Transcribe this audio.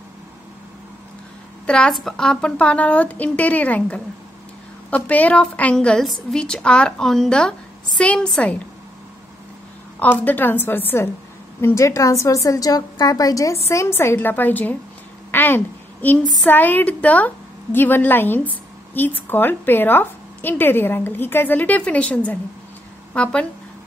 तर आज आपण पाहणार आहोत interior angle. A pair of angles which are on the same side of the transversal, म्हणजे ट्रान्सव्हर्सलच्या काय पाहिजे? सेम साईडला पाहिजे, and inside the given lines is called pair of interior angle. ही काय झाली? डेफिनेशन झाली. मग आपण